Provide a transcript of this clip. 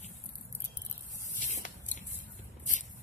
(no speech)